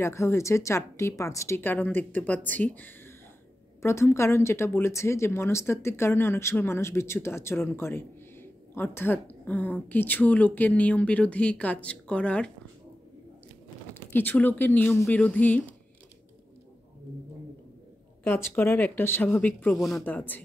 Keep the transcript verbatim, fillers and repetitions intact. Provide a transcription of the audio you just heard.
রাখা হয়েছে চারটি পাঁচটি কারণ দেখতে পাচ্ছি। প্রথম কারণ যেটা বলেছে যে মনস্তাত্ত্বিক কারণে অনেক সময় মানুষ বিচ্যুত আচরণ করে, অর্থাৎ কিছু লোকের নিয়ম বিরোধী কাজ করার কিছু লোকের নিয়ম বিরোধী কাজ করার একটা স্বাভাবিক প্রবণতা আছে।